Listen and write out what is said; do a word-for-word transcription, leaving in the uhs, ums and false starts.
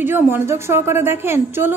Video মনোযোগ সহকারে দেখেন। চলুন।